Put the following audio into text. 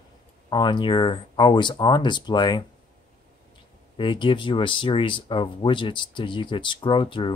On your always on display, it gives you a series of widgets that you could scroll through.